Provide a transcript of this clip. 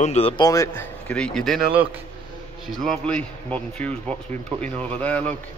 Under the bonnet, you could eat your dinner, look. She's lovely. Modern fuse box been put in over there, look.